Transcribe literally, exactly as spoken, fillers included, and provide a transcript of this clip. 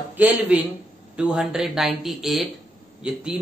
Kelvin दो सौ अट्ठानवे। ये तीनों।